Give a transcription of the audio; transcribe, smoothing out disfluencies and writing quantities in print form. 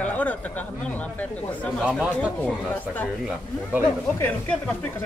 Odottakaa, me ollaan Pertun kanssa samasta kunnasta, kyllä. No, okei, no kertokaa pikkasen.